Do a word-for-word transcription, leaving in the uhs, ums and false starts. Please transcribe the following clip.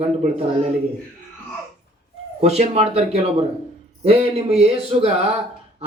ಗಂಟು ಬೀಳ್ತಾರೆ ಅಲ್ಲಲ್ಲಿಗೆ. ಕ್ವಶನ್ ಮಾಡ್ತಾರೆ ಕೆಲವೊಬ್ಬರು, ಏ ನಿಮ್ಮ ಯೇಸುಗ.